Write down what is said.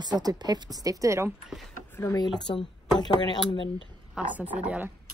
Satt typ häftstift i dem. För de är ju liksom, pallkragarna är använd här sedan tidigare.